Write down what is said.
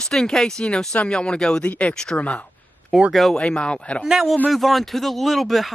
Just in case, you know, some of y'all want to go the extra mile or go a mile at all. Now we'll move on to the little bit